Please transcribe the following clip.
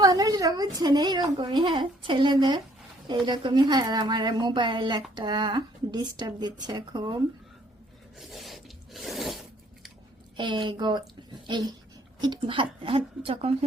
মানুষরা বুঝছেন এইরকমই, হ্যাঁ, ছেলেদের এইরকমই হয়। আর আমার মোবাইল একটা ডিস্টার্ব দিচ্ছে খুব। এই গো, এই হাত হাত যখন।